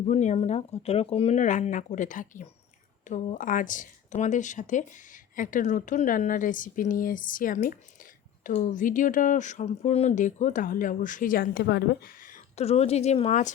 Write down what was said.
জীবনে আমরা কত রকমের রান্না করে থাকি। তো আজ তোমাদের সাথে একটা নতুন রান্নার রেসিপি নিয়ে এসেছি আমি। তো ভিডিওটা সম্পূর্ণ দেখো, তাহলে অবশ্যই জানতে পারবে। তো রোজই যে মাছ।